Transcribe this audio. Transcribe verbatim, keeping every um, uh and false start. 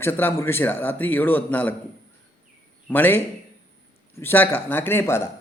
ನಕ್ಷತ್ರ ಮೃಗಶಿರ, ರಾತ್ರಿ ಏಳು ಹದಿನಾಲ್ಕು. ಮಳೆ ವಿಶಾಖ ನಾಲ್ಕನೇ ಪಾದ.